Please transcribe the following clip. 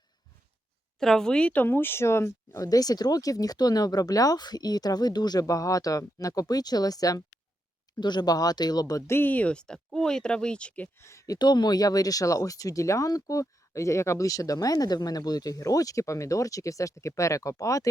трави, тому що 10 років ніхто не обробляв, і трави дуже багато накопичилося, дуже багато і лободи, і ось такої травички. І тому я вирішила ось цю ділянку, яка ближче до мене, де в мене будуть огірочки, помідорчики, все ж таки перекопати.